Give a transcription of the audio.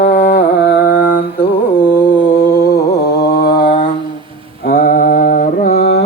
นตุ อะระ